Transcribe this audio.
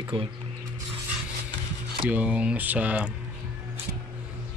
Likod yung sa.